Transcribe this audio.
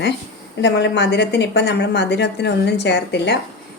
ഇത് നമ്മൾ മധുരത്തിനിപ്പം നമ്മൾ മധുരത്തിനൊന്നും ചേർത്തില്ല.